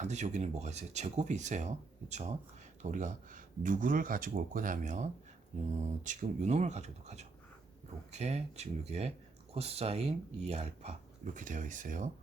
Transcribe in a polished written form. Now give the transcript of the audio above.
반드시 여기는 뭐가 있어요? 제곱이 있어요. 그렇죠? 또 우리가 누구를 가지고 올 거냐면 지금 요놈을 가지고 오도록 하죠. 이렇게 지금 이게 코사인 2알파 이렇게 되어 있어요.